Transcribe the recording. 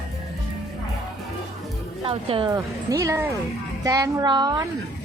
เราเจอนี่เลย แจงร้อน